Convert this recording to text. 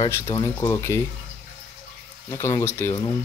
Então eu nem coloquei. Não é que eu não gostei, eu não.